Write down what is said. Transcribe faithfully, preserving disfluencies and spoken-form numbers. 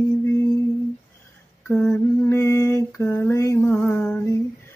கண்ணே கலைமானே.